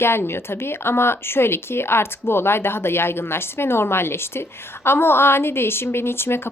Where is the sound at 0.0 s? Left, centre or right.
Left.